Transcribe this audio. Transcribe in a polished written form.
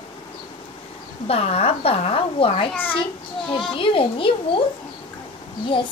Baa, baa, white sheep, have you any wool? Yes.